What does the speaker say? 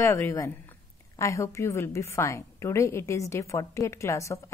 Everyone, I hope you will be fine. Today it is day 48 class of